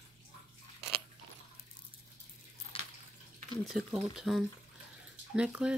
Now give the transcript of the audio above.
It's a gold tone necklace.